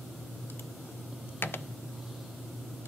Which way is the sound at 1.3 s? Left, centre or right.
Left.